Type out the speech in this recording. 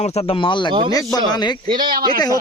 আমার চারটা মাল লাগবে, নেক বা না নেক, এটাই আমার। এটাই।